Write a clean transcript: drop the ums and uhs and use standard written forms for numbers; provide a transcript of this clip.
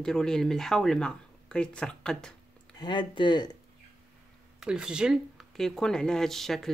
نديروا ليه الملحة والماء كيترقد. هاد الفجل كيكون على هاد الشكل.